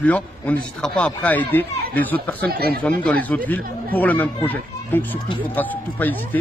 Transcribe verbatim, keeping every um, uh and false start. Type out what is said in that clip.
On n'hésitera pas après à aider les autres personnes qui auront besoin de nous dans les autres villes pour le même projet. Donc surtout, il ne faudra surtout pas hésiter.